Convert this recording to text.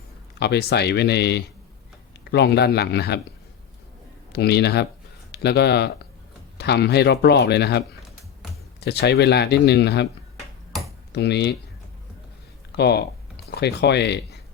เอาไปใส่ไว้ใน ร่องด้านหลังนะครับ ตรงนี้นะครับ แล้วก็ ทำให้รอบๆเลยนะครับ จะใช้เวลานิดนึงนะครับ ตรงนี้ ก็ ค่อยๆ